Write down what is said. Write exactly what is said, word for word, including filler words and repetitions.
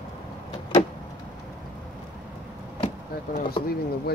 Back when I was leaving the wedge.